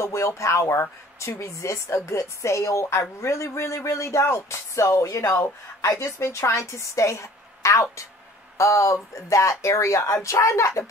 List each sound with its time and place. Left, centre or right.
0.0 s a woman's voice: left